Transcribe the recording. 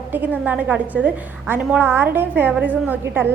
ഒറ്റയ്ക്ക് നിന്നാണ് കളിച്ചത്. അനുമോൾ ആരുടെയും ഫേവറിസം നോക്കിയിട്ടല്ല.